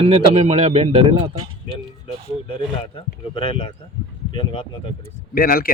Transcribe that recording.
બેનને તમે મળ્યા, બેન ડરેલા હતા? બેન ડરેલા હતા, ગભરાયેલા હતા. બેન વાત નહોતા કરી. બેન હલકે.